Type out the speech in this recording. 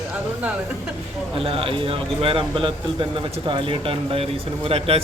അതുകൊണ്ടാണ്. അല്ല, ഈ ഗുരുവായൂർ അമ്പലത്തിൽ തന്നെ വെച്ച് താലി കെട്ടാനുണ്ടായ റീസണും ഒരു.